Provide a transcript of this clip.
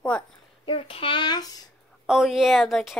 What? Your cash. Oh yeah, the cash.